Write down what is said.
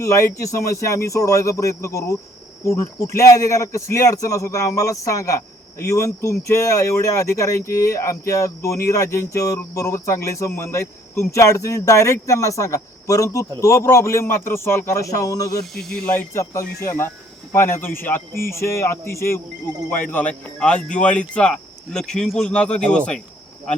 लाईटची समस्या आम्ही सोडवायचा प्रयत्न करू. कुठल्या अधिकाऱ्याला कसली अडचण असो तर आम्हाला सांगा. इवन तुमचे एवढ्या अधिकाऱ्यांचे आमच्या दोन्ही राज्यांच्या बरोबर चांगले संबंध आहेत. तुमच्या अडचणी डायरेक्ट त्यांना सांगा, परंतु तो प्रॉब्लेम मात्र सॉल्व्ह करा. शाहूनगरची जी लाईटचा आत्ता विषय आहे ना, पाण्याचा विषय अतिशय अतिशय वाईट झालाय. आज दिवाळीचा लक्ष्मीपूजनाचा दिवस आहे.